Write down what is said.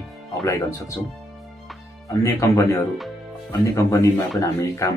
Apply गर्न सक्छौँ। अन्य कम्पनीमा पनि हामी काम।